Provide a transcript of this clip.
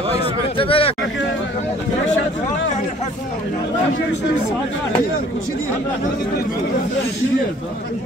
انت بالك.